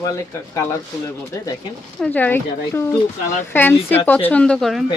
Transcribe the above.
কালারফুলের মধ্যে দেখেন, যারা একটু ফ্যান্সি পছন্দ করেন।